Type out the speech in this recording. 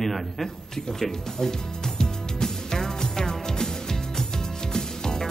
आ जाए। ठीक है, चलिए।